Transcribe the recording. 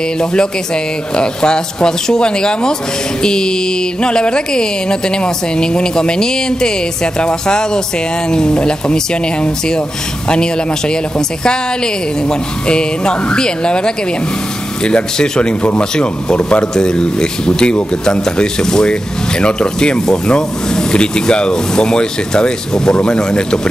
Los bloques coadyuvan, digamos, y no, la verdad que no tenemos ningún inconveniente, se ha trabajado, las comisiones han ido la mayoría de los concejales, bueno, no, bien, la verdad que bien. El acceso a la información por parte del Ejecutivo, que tantas veces fue en otros tiempos, ¿no?, criticado, ¿cómo es esta vez, o por lo menos en estos